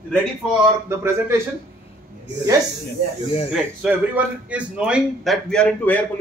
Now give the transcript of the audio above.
Ready for the presentation? Yes? Yes. Great. So everyone is knowing that we are into air pollution.